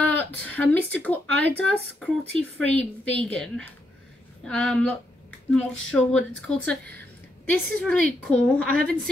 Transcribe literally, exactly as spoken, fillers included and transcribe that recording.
A Mystical Eye Dust, cruelty-free vegan. Um, not, not sure what it's called. So this is really cool. I haven't seen